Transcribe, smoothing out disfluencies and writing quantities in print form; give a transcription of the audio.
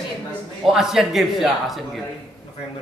Oh, Asian Games ya, Asian Games. November.